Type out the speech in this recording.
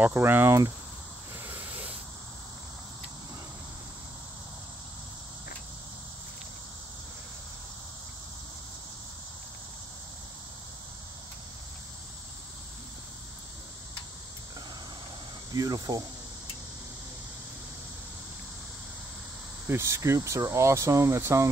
Walk around. Beautiful. These scoops are awesome. That sounds